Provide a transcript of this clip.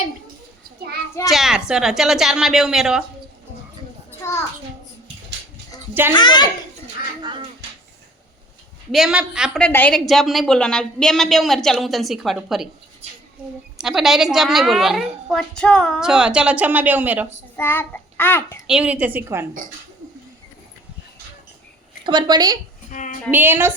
ચાર. સરસ. ચલો, ચારમાં બે ઉમેરો. જાનવી, બોલો. બેમાં આપણે ડાયરેક્ટ જવાબ નહીં બોલવાના. બેમાં બે ઉમેરો. ચાલો, હું તને શીખવાડું ફરી. આપણે ડાયરેક્ટ જવાબ નહીં બોલવાનો. છ. છ. ચલો, છમાં બે ઉમેરો. 7, 8. એવી રીતે શીખવાનું. ખબર પડી? બે નો.